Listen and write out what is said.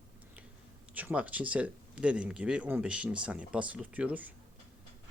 Çıkmak için ise dediğim gibi 15-20 saniye basılı tutuyoruz.